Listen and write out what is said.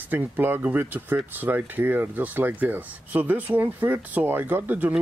Plug which fits right here, just like this. So this won't fit, so I got the